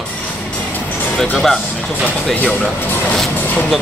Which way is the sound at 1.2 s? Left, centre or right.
Centre.